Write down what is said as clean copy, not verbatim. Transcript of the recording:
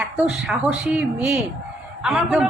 এত সাহসী মেয়ে। আমার কোনো।